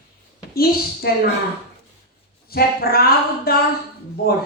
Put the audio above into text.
Істина — це правда Божа.